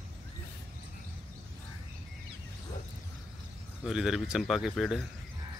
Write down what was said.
और इधर भी चंपा के पेड़ है।